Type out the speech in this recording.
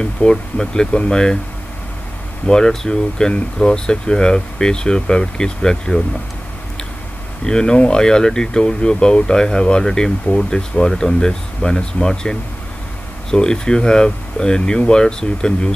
Import, click on my wallets, you can cross check you have pasted your private keys correctly or not. You know, I already told you about, I have already imported this wallet on this Binance Smart Chain. So if you have a new wallet, so you can use.